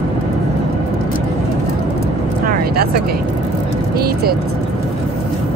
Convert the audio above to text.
All right, that's okay. Eat it.